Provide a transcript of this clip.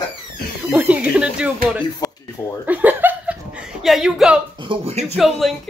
What are you going to do about it? You fucking whore. Yeah, you go. You go, Link.